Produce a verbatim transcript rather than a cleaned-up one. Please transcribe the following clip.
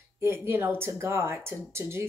It, you know, to God, to, to Jesus.